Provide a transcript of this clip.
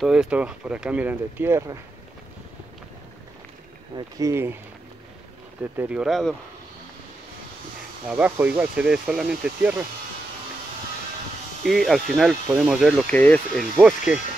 Todo esto por acá, miren, de tierra. Aquí deteriorado. Abajo igual se ve solamente tierra. Y al final podemos ver lo que es el bosque.